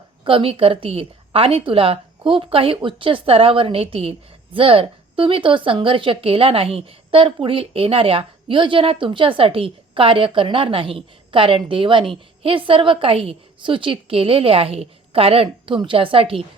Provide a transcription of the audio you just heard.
कमी करतील आणि तुला खूप काही उच्च स्तरावर नेतील. जर तुम्ही तो संघर्ष केला नाही तर पुढील येणाऱ्या योजना तुमच्यासाठी कार्य करणार नाही, कारण देवानी हे सर्व काही सूचित केलेले आहे, कारण तुमच्यासाठी.